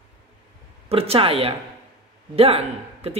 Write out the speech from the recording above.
Percaya, dan ketika